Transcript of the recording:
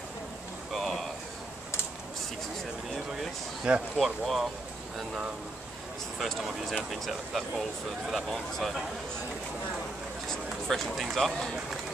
Oh, 6 or 7 years, I guess. Yeah. Quite a while. And this is the first time I've used anything except that ball for that long. So just freshen things up.